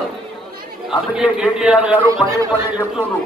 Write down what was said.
అందుకే కేటీఆర్ గారు పదే పదే చెప్తున్నారు.